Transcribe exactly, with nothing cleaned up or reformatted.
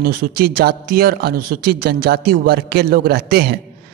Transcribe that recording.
अनुसूचित जाति और अनुसूचित जनजाति वर्ग के लोग रहते हैं।